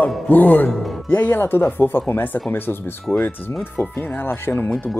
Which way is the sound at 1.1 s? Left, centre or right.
Left.